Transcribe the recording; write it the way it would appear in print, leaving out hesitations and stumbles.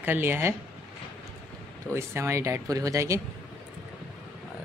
कर लिया है, तो इससे हमारी डाइट पूरी हो जाएगी।